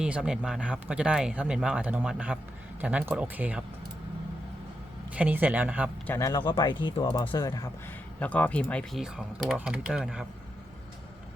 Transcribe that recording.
Subnet มานะครับ ก็จะได้ subnet mask อัตโนมัตินะครับ จากนั้นกดโอเคครับ แค่นี้เสร็จแล้วนะครับ จากนั้นเราก็ไปที่ตัวเบราว์เซอร์นะครับ แล้วก็พิมพ์ IP ของตัวคอมพิวเตอร์นะครับ